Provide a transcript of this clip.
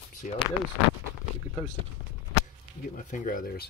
See how it goes. Keep you posted. Get my finger out of there.